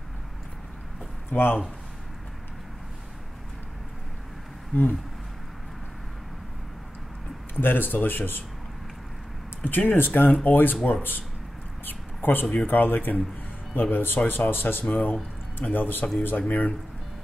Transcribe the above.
Wow. That is delicious. Ginger and scallion always works. Of course, with your garlic and a little bit of soy sauce, sesame oil, and the other stuff you use like mirin.